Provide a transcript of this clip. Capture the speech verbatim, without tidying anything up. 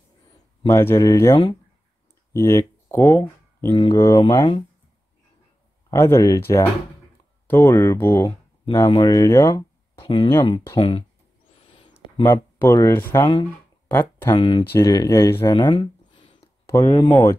마절령, 옛고, 임금왕, 아들자, 도울부, 남을려, 풍년풍, 맞불상, 바탕질. 여기서는 볼모.